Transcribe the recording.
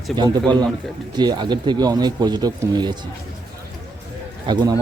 জানতে পারলাম যে আগের থেকে অনেক পর্যটক কমে গেছে। এখন।